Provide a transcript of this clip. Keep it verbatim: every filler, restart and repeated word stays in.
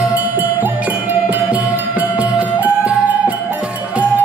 (no speech)